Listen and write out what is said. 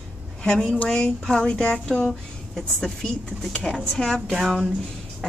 Hemingway polydactyl. It's the feet that the cats have down.